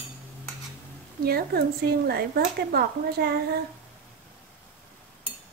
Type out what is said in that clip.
Nhớ thường xuyên lại vớt cái bọt nó ra ha.